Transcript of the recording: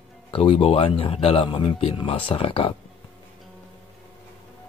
kewibawaannya dalam memimpin masyarakat.